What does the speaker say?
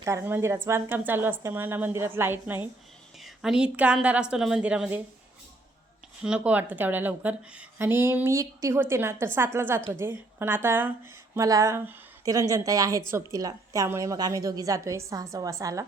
कारण मंदिराचं बांधकाम चालू असल्यामुळे ना मंदिरात लाईट नाही आणि इतका अंधार असतो ना मंदिरामध्ये, नको वाटतं तेवढ्या लवकर. आणि मी एकटी होते ना तर 7ला जात होते, पण आता मला ते रंजनताई आहेत सोबतीला, त्यामुळे मग आम्ही दोघी जातो आहे 6, 6:15ला.